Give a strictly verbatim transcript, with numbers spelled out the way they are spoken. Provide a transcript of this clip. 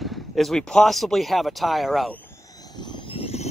Is we possibly have a tire out.